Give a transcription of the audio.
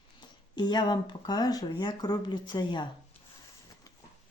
І я вам покажу, як роблю це я.